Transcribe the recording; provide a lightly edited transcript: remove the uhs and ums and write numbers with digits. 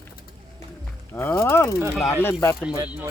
เออหลานเล่นแบตกันหมด